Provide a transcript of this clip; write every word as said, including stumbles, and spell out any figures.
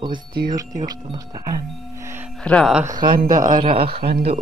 Os dur dur tonarta an. Khra akhanda ara akhanda.